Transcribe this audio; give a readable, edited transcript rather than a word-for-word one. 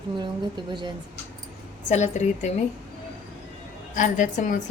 मिळवून घेते भज्यांचं. चला तर इथे मी अर्धा चमच.